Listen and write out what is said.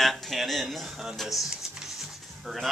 Pan in on this.